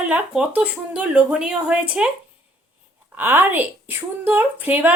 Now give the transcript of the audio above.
কত সুন্দর লোভনীয় হয়েছে আর সুন্দর ফ্লেভার।